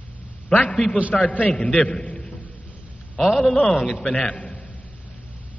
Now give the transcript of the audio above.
Black people start thinking differently. All along it's been happening.